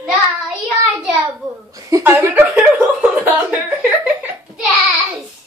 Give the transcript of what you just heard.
No, you're devil. I'm adorable, not her. Yes.